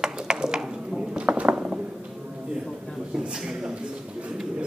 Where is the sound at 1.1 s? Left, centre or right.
Right.